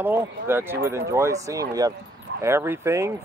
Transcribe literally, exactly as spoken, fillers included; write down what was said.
That you would enjoy seeing. We have everything.